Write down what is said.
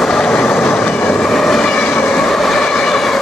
(no speech)